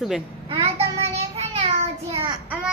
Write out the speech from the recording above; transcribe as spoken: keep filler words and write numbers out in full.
બેન. હા, તો મને છે ને જે અમારા.